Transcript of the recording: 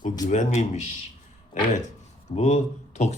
Bu güven miymiş? Evet. Bu.